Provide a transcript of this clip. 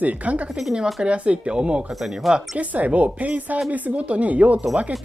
い、感覚的に分かりやすいって思う方には、決済をペイサービスごとに用途分けて。